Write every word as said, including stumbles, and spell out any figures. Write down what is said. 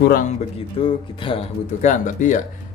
Kurang begitu kita butuhkan, tapi ya.